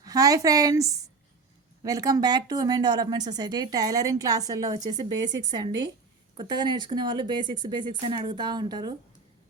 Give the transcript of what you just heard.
Hi friends, welcome back to Women Development Society. Tailoring క్లాసుల్లో వచ్చేసి basics అండి. కొత్తగా నేర్చుకునే వాళ్ళు బేసిక్స్ బేసిక్స్ అని అడుగుతూ ఉంటారు.